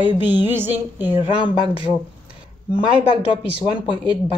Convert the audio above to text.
I will be using a round backdrop. My backdrop is 1.8 by